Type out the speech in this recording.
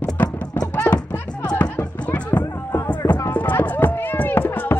Oh, wow, that color. That's a gorgeous color. That's a fairy color.